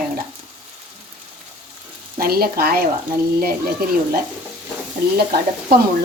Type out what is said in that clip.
ഇടാം. നല്ല കായമാണ്, നല്ല ലഹരിയുള്ള നല്ല കടുപ്പമുള്ള.